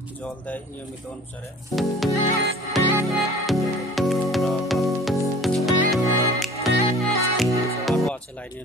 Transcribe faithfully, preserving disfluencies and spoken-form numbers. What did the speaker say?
জল দেয় নিয়মিত অনুসারে। আরও আছে লাইনে।